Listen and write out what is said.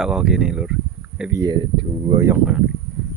Kok gini, Lur. Piye doyong.